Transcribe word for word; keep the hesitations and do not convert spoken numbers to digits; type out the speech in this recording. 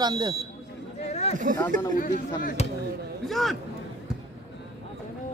हान्दियो। चारजना उठ्दै छन्।